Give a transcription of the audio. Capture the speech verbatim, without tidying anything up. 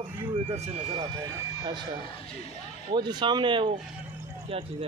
View इधर से नज़र आता है ना। अच्छा जी। वो जो सामने है वो क्या चीज़ है?